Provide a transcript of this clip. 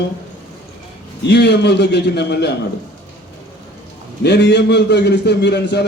ఈవీఎంలతో గెలిచిన ఎమ్మెల్యే అన్నాడు. నేను ఈవీఎంలతో గెలిస్తే మీరు అన్నిసార్లు.